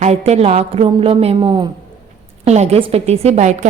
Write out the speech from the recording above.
అయితే లాక్ రూమ్లో మేము లగేజ్ పెట్టేసి బయటకు.